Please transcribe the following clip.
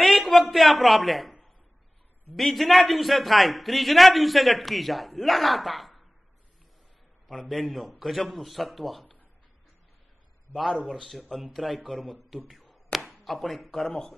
દરેક વખતે આ પ્રોબ્લેમ બીજના દિવસે થાય, ત્રીજના દિવસે જ અટકી જાય લગાતાર. પણ બેનનો ગજબનું સત્વ હતું. 12 વર્ષે અંતરાય કર્મ તૂટ્યું. આપણે કર્મ હોય.